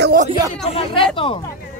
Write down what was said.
Ponga el reto.